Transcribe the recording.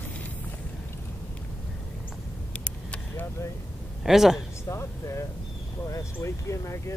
Yeah, they There's a stopped that last weekend, I guess.